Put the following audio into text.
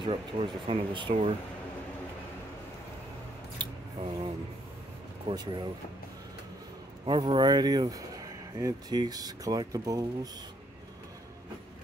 Are up towards the front of the store. Of course, we have our variety of antiques, collectibles.